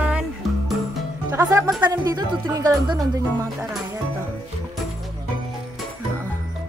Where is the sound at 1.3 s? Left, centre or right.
Centre.